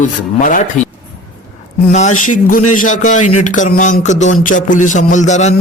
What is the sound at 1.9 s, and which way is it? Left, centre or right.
Speech, left.